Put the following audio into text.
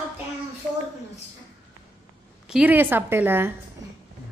கீரையை சாப்பிட்டேல.